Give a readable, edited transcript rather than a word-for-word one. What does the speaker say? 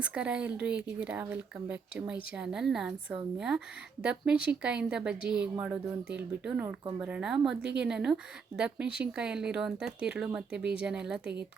ನಮಸ್ಕಾರ ಎಲ್ಲರೂ ಹೇಗಿದ್ದೀರಾ? Welcome back to my channel. ನಾನು ಸೌಮ್ಯ. ದಪ್ಪ ಮೆಣಸಿನ್ಕಾಯಿಂದ ಬಜ್ಜಿ ಹೇಗೆ ಮಾಡೋದು ಅಂತ ಹೇಳ್ಬಿಟ್ಟು ನೋಡ್ಕೊಂಬರೋಣ. ಮೊದಲಿಗೆ ನಾನು ದಪ್ಪ ಮೆಣಸಿನ್ಕಾಯಲ್ಲಿರುವಂಥ ತಿರುಳು ಮತ್ತು ಬೀಜನೆಲ್ಲ.